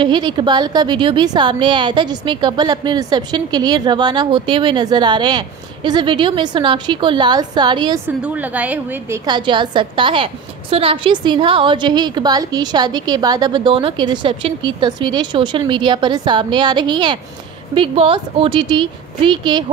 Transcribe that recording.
ज़हीर इकबाल का वीडियो भी सामने आया था, जिसमें कपल अपने रिसेप्शन के लिए रवाना होते हुए नजर आ रहे हैं। इस वीडियो में सोनाक्षी को लाल साड़ी और सिंदूर लगाए हुए देखा जा सकता है। सोनाक्षी सिन्हा और ज़हीर इकबाल की शादी के बाद अब दोनों के रिसेप्शन की तस्वीरें सोशल मीडिया पर सामने आ रही हैं। Big boss OTT 3 के।